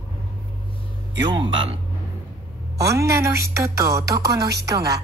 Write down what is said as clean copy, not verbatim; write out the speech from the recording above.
4番。女の人と男の人が。